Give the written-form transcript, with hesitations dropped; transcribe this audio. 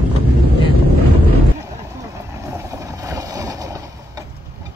Yan.